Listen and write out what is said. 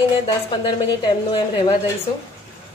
10-15 minute એમનું એમ રહેવા દઈશું.